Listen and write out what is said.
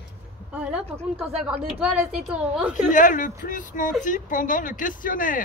Ah là, par contre, quand ça parle de toi, là, c'est ton. Qui a le plus menti pendant le questionnaire?